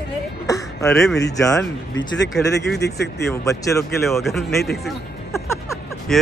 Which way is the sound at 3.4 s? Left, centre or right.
Centre.